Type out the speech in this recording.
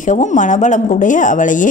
மிகவும் மனபலம் உடைய அவளையே.